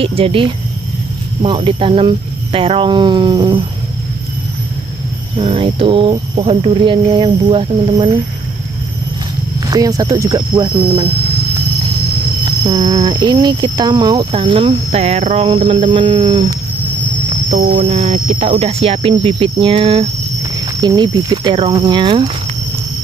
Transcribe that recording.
Jadi mau ditanam terong. Nah, itu pohon duriannya yang buah, teman-teman. Itu yang satu juga buah, teman-teman. Nah, ini kita mau tanam terong, teman-teman. Tuh, nah kita udah siapin bibitnya. Ini bibit terongnya.